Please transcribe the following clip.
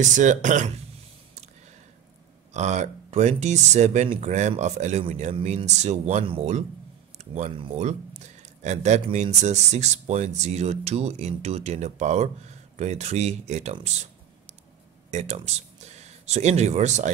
This 27 gram of aluminum means 1 mole, 1 mole, and that means 6.02 into 10 to the power 23 atoms. So in reverse, I